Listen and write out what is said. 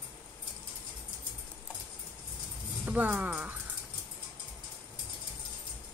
Бах.